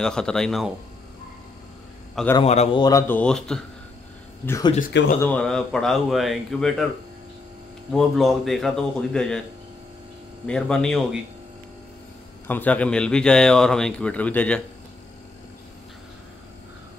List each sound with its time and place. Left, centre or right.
0.0 s a man's voice: centre
2.3 s a man's voice: left; by 3.6 s centre
4.5 s a man's voice: centre
4.7 s speech: left
5.2 s a man's voice: centre
7.9 s a man's voice: centre
10.4 s a man's voice: centre
12.4 s a man's voice: centre